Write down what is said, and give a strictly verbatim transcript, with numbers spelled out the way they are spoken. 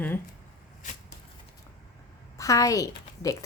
ไพ่เด็ก